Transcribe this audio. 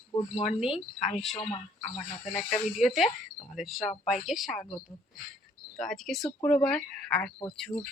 Good morning, আমি সোমা। আমার নতুন একটা ভিডিওতে তোমাদের সবাইকে স্বাগত। তো আজকে শুক্রবার আর প্রচুর।